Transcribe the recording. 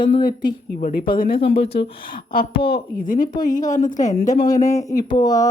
തെറ്റി, ഇവിടെ ഇപ്പോൾ അതിനെ സംഭവിച്ചു. അപ്പോൾ ഇതിനിപ്പോൾ ഈ കാരണത്തിൽ എന്റെ മകനെ ഇപ്പോൾ ആ